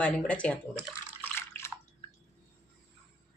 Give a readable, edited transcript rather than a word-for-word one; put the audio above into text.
പാലും കൂടെ ചേർത്ത് കൊടുക്കാം.